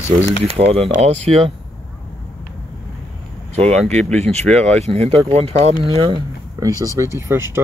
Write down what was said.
So sieht die Frau dann aus hier. Soll angeblich einen schwerreichen Hintergrund haben hier, wenn ich das richtig verstanden.